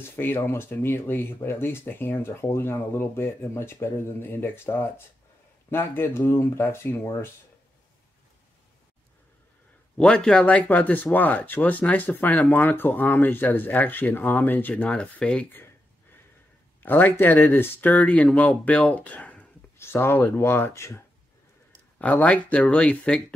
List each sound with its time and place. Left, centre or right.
0.1 s speech: left
9.9 s speech: centre
14.7 s speech: centre
16.8 s speech: left
19.8 s speech: left
21.9 s speech: left